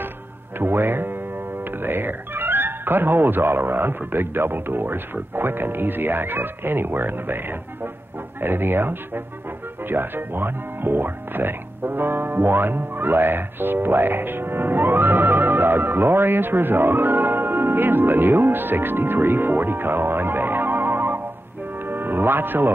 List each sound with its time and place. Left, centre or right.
0.6 s music: right
1.6 s speech: right
21.8 s music: right